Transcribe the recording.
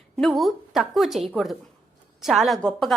నువ్వు తక్కువ చేయకూడదు, చాలా గొప్పగా.